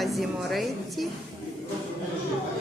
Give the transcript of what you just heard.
Моретті.